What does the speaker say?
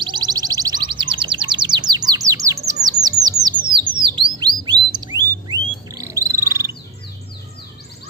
(no speech)